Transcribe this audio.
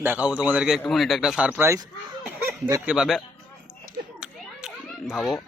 দেখাবো তোমাদেরকে একটু, এটা একটা সারপ্রাইজ দেখতে পাবে, ভাবো।